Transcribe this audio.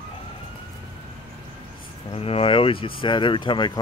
I don't know, I always get sad every time I come.